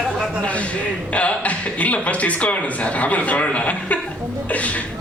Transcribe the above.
ಇಲ್ಲ, first ಇಸ್ಕೊಳ್ಳೋಣ sir, ಆಮೇಲೆ ಕೊಡೋಣ.